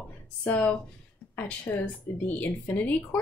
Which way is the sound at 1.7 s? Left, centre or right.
Left.